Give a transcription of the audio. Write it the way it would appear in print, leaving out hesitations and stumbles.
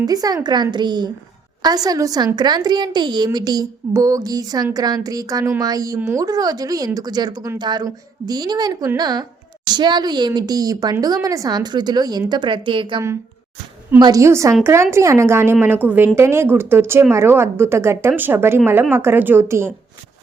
సంక్రాంతి. అసలు సంక్రాంతి అంటే ఏమిటి? భోగి, సంక్రాంతి, కనుమ ఈ 3 రోజులు ఎందుకు జరుపుకుంటారు? దీని వెనుకున్న విషయాలు ఏమిటి? ఈ పండుగ మన సంస్కృతిలో ఎంత ప్రత్యేకం? మరియు సంక్రాంతి అనగానే మనకు వెంటనే గుర్తొచ్చే మరో అద్భుత ఘట్టం శబరిమల మకర జ్యోతి.